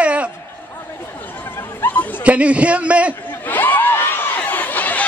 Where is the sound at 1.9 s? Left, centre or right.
Left.